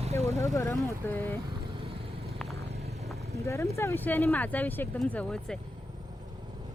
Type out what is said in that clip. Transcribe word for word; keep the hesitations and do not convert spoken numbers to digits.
एवढं गरम होतोय. गरमचा विषय आणि माझा विषय एकदम जवळच आहे.